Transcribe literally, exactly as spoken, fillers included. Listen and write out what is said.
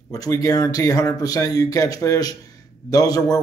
which we guarantee one hundred percent you catch fish. Those are where